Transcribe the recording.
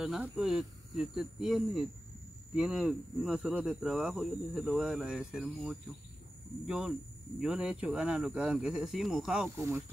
Renato, si usted tiene unas horas de trabajo, yo se lo voy a agradecer mucho. Yo le echo ganas a lo que hagan, que sea así mojado como estoy.